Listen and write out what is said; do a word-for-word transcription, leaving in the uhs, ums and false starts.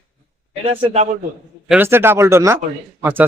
এটা হচ্ছে double door. এটা হচ্ছে ডাবল ডোর না? আচ্ছা।